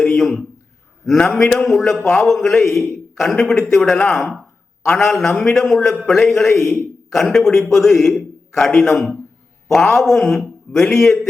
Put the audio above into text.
தெரியும். நம்மிடம் உள்ள பாவங்களை கண்டுபிடித்து விடலாம். ஆனால் நம்மிடம் உள்ள பிழைகளை கண்டுபிடிப்பது கடினம். பாவம் வெளியே.